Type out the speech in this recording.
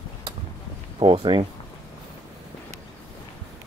Poor thing.